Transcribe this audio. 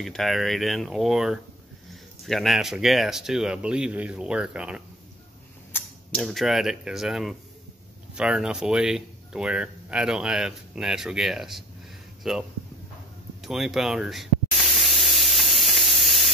You can tie right in, or if you got natural gas too, I believe these will work on it. Never tried it because I'm far enough away to where I don't have natural gas. So 20 pounders.